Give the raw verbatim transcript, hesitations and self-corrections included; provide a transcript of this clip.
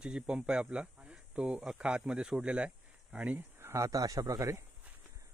G pump आहे आपला तो अख्खा आतमध्ये सोडलेला आहे आणि हा आता अशा प्रकारे.